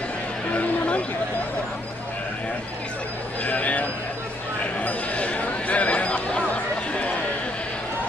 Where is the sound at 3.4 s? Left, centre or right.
Left.